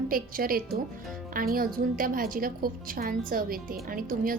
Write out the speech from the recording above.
Texture येतो आणि अजून त्या भाजीला खूप छान चव येते. आणि तुम्ही